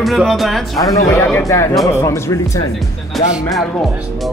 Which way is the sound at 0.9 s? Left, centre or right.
Left.